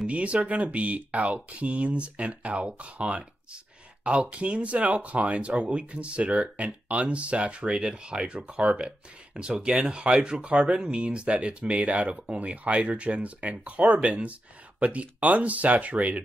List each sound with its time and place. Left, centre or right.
0.0 s speech: right